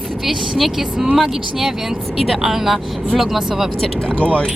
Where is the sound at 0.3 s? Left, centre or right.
Centre.